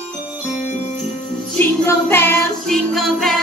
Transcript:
Jingle bells, jingle bells.